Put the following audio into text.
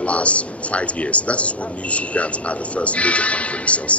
Last 5 years. That is what news we got at the first major conference of.